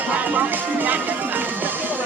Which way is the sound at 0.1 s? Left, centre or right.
Right.